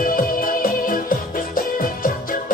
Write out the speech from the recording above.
(no speech)